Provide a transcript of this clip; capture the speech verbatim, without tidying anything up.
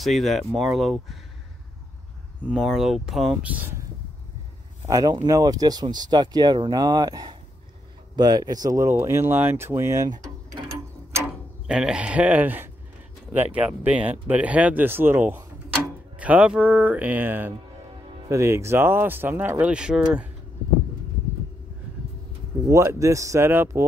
See that Marlow, Marlow pumps. I don't know if this one's stuck yet or not, but it's a little inline twin, and it had, that got bent, but it had this little cover and for the exhaust. I'm not really sure what this setup was.